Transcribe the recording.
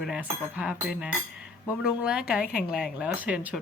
แลสุขภาพด้วยนะบำรุงร่างกายแข็งแรงแล้วเชิญชวน